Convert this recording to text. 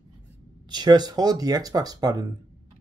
Just hold the Xbox button.